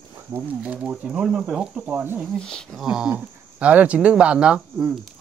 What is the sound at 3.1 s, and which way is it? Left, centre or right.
Speech, right.